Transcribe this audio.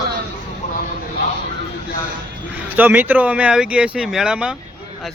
તો મિત્રો, અમે આવી ગયા છીએ મેળામાં. આ.